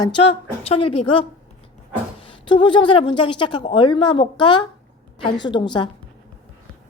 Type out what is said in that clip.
많죠? 천일비극. to부정사를 문장이 시작하고 얼마 못 가? 단수동사.